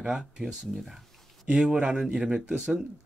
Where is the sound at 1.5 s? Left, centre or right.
Right.